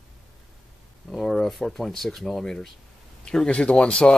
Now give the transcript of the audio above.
or 4.6 millimeters. Here we can see the one saw.